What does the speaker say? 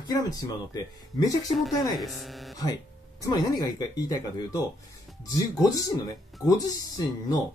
諦めてしまうのってめちゃくちゃもったいないです。はい。つまり何が言いたいかというと、ご自身の。